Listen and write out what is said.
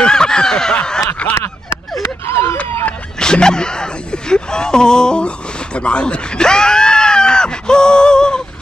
انت معلم.